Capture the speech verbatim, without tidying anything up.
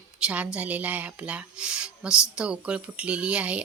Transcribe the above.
छान झालेला आहे आपला, मस्त उकळ फुटलेली आहे.